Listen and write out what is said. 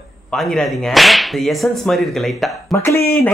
வாங்கிடாதீங்க. இந்த எசன்ஸ் மாதிரி இருக்கு லைட்டா. மக்களே.